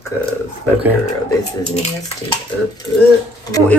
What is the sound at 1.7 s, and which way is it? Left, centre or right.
Speech, centre.